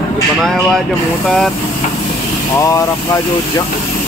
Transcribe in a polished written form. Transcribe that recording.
बनाया हुआ है जो मोटर और आपका जो।